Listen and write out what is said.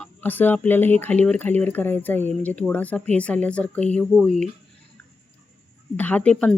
असं आपल्याला हे खालीवर खालीवर करायचं आहे, म्हणजे थोडासा फेस आल्यासारखं हे होईल. 10 ते 15.